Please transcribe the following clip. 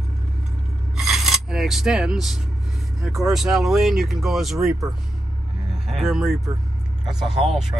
And it extends. And of course, Halloween, you can go as a Reaper. Grim Reaper. That's a hoss right.